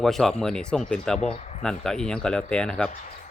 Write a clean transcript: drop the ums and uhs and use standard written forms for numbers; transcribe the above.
ว่าชอบมื้อนี้ส่งเป็นตาบ่นั่นก็อีหยังก็แล้วแต่นะครับ